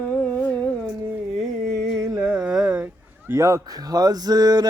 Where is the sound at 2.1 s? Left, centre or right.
Centre.